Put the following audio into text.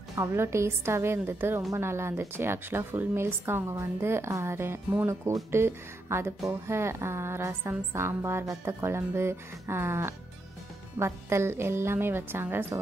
அவ்வளோ டேஸ்ட்டாகவே இருந்தது, ரொம்ப நல்லா இருந்துச்சு. ஆக்சுவலாக ஃபுல் மீல்ஸ்க்கு அவங்க வந்து 3 கூட்டு, அது போக ரசம், சாம்பார், வத்த குழம்பு, வத்தல் எல்லாமே வச்சாங்க. ஸோ